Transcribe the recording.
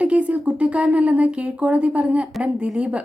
കേസിൽ കുറ്റക്കാരനല്ലെന്ന് കീഴ്ക്കോടതി പറഞ്ഞ നടൻ ദിലീപ്.